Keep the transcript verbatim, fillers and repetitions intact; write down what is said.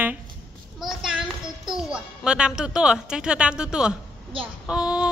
មើលតាមទូទួ មើលតាមទូទួចេះធ្វើតាមទូទួ យ៉ា អូ។